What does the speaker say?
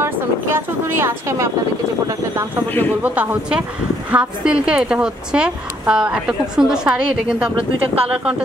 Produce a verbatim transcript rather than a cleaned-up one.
আমি কেয়া চৌধুরী। আজকে আমি আপনাদেরকে যে প্রোডাক্টের দাম সম্পর্কে বলবো তা হচ্ছে হাফ সিল্কের। এটা হচ্ছে একটা খুব সুন্দর শাড়ি। এটা কিন্তু আমরা দুইটা কালার কন্ট্রাস্ট।